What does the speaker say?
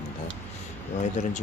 이 아이들은 지금.